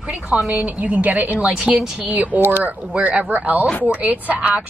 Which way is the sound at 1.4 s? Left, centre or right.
Centre.